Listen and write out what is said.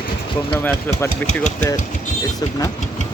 কম দামে আসলে পাট বিক্রি করতে ইচ্ছুক না।